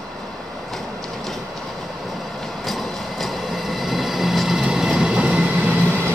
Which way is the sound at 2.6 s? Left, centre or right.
Centre.